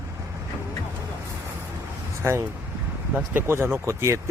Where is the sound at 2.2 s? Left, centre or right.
Right.